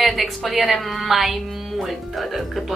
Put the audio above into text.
De exfoliere mai multă decât o